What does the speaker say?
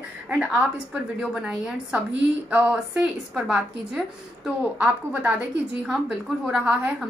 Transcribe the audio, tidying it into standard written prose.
And आप इस पर वीडियो बनाइए एंड सभी से इस पर बात कीजिए। तो आपको बता दें कि जी हाँ, बिल्कुल हो रहा है। हम।